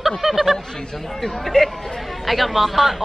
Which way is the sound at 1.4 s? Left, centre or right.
Centre.